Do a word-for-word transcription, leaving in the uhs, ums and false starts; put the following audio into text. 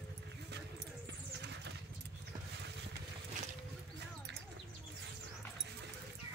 (no speech)